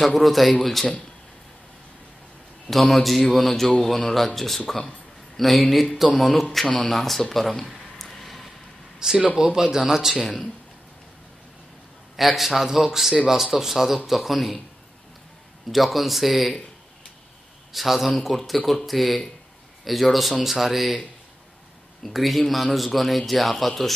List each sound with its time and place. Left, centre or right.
0.0 s a man's voice: centre
2.7 s a man's voice: centre
9.0 s speech: right
10.2 s speech: centre
12.2 s speech: centre
15.7 s a man's voice: centre
17.7 s a man's voice: centre
22.0 s a man's voice: centre